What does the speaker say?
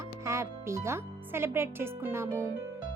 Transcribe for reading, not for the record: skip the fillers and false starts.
హ్యాపీగా సెలబ్రేట్ చేసుకున్నాము.